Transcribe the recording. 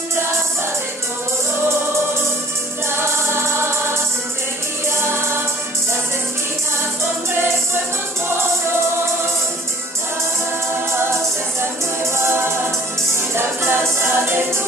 Plaza de Toros, la Cestería, las esquinas son recuerdos moros, la Plaza Nueva y la Plaza de